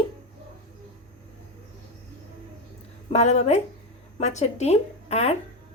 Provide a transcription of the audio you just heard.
ভালোভাবে মাছের ডিম আর